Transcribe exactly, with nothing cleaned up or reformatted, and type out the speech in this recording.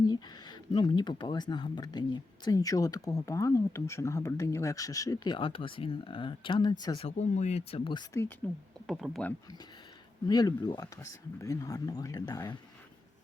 Ну, мені попалась на габардині. Це нічого такого поганого, тому що на габардині легше шити, атлас він е, тянеться, заломується, блистить, ну, купа проблем. Ну, я люблю атлас, бо він гарно виглядає.